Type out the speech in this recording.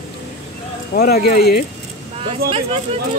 और आ गया ये। बस बस बस।